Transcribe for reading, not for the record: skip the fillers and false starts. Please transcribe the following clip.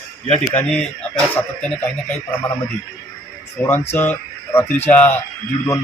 या ठिकाणी आपल्याला सातत्याने काही ना काही प्रमाणामध्ये चोरांचं रात्रीच्या 1:30-2.